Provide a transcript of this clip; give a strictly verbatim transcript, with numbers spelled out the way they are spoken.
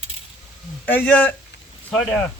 এই যে ছয়টা।